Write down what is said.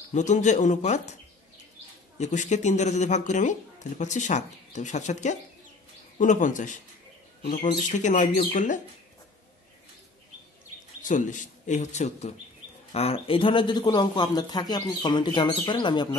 নতুন যে অনুপাত 21কে 3 দ্বারা যদি ভাগ করি আমি তাহলে পাচ্ছি 7, তবে 7 7কে 49, 49 থেকে 9 বিয়োগ করলে 40। এই হচ্ছে উত্তর। আর এই ধরনের যদি কোনো অঙ্ক আপনার থাকে আপনি কমেন্টে জানাতে পারেন, আমি আপনার।